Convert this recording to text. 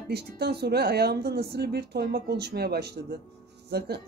Sertleştikten sonra ayağımda nasırlı bir toymak oluşmaya başladı.